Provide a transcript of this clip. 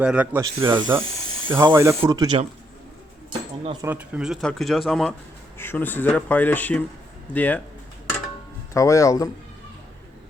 Berraklaştı biraz da. Bir havayla kurutacağım. Ondan sonra tüpümüzü takacağız ama şunu sizlere paylaşayım diye tavaya aldım.